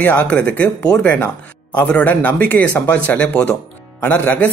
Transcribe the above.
ஆக்குறதுக்கு போர் வேணாம், அவரோட நம்பிக்கையை சம்பாதிச்சாலே போதும். ஆனா ரகசிய